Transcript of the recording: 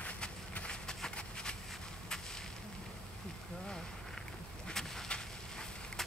Good girl.